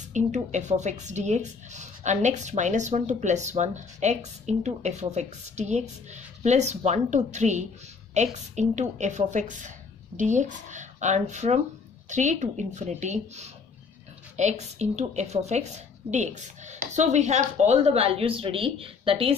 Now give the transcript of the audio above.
Into f of x dx, and next minus 1 to plus 1 x into f of x dx plus 1 to 3 x into f of x dx, and from 3 to infinity x into f of x dx. So we have all the values ready, that is.